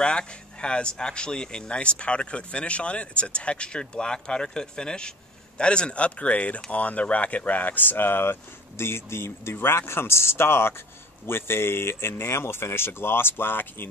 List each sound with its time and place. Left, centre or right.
0.0 s speech: centre; by 13.8 s left